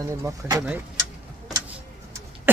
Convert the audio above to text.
Mak khaisa nai.